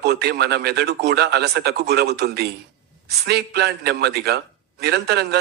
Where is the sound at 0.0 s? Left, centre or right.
Right.